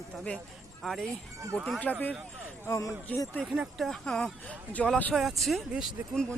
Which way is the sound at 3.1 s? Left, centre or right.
Left.